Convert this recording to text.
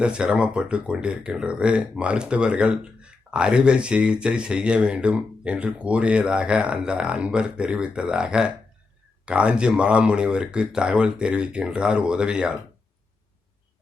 சிரமப்பட்டு கொண்டிருக்கின்றது. மருத்துவர்கள் அறுவை சிகிச்சை செய்ய வேண்டும் என்று கூறியதாக அந்த அன்பர் தெரிவித்ததாக காஞ்சி மாமுனிவருக்கு தகவல் தெரிவிக்கின்றார் உதவியாளர்.